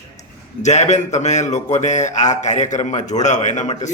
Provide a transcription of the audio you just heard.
જયાબેન, તમે લોકોને આ કાર્યક્રમમાં જોડાવા એના માટે.